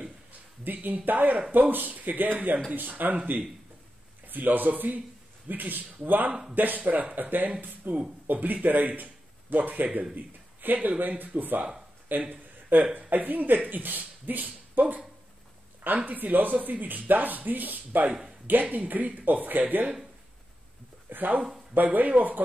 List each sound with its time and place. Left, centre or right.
0.3 s a man's voice: right
4.3 s speech: right
12.3 s a sound: right
13.1 s speech: right
16.1 s speech: right
21.1 s speech: right